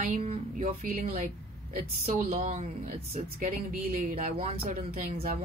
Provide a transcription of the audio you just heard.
You're feeling like it's so long, it's getting delayed. I want certain things, I